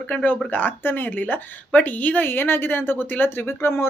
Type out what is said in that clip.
ಕಂಡ್ರೆ ಒಬ್ರಿಗೆ ಆಗ್ತಾನೆ ಇರಲಿಲ್ಲ. ಬಟ್ ಈಗ ಏನಾಗಿದೆ ಅಂತ ಗೊತ್ತಿಲ್ಲ, ತ್ರಿವಿಕ್ರಮ್.